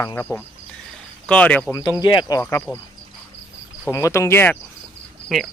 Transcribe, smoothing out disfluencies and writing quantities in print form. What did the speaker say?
งครับผม ก็เดี๋ยวผมต้องแยกออกครับผม ผมก็ต้องแยก เนี่ย